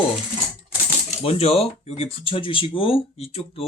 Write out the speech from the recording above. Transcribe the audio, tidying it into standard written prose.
먼저 여기 붙여주시고 이쪽도.